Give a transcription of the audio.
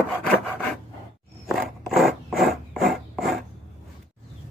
(no speech)